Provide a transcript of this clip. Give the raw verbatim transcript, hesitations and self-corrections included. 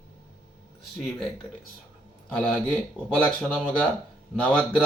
శ్రీ వెంకటేశ్వరుడు. అలాగే ఉపలక్షణముగా నవగ్రహ.